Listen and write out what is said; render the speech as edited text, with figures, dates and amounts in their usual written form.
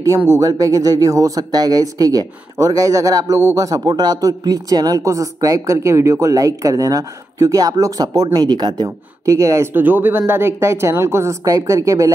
Google पे के जरिए हो सकता है गाइस, ठीक है। और गाइस अगर आप लोगों का सपोर्ट रहा तो प्लीज़ चैनल को सब्सक्राइब करके वीडियो को लाइक कर देना, क्योंकि आप लोग सपोर्ट नहीं दिखाते हो, ठीक है गाइस। तो जो भी बंदा देखता है चैनल को सब्सक्राइब करके बेल